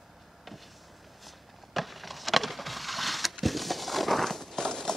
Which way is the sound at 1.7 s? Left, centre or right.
Centre.